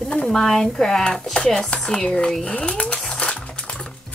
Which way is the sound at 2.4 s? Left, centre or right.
Left.